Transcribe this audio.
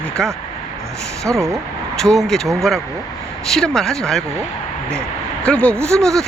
그러니까 서로 좋은 게 좋은 거라고 싫은 말 하지 말고, 네. 그리고 뭐 웃으면서.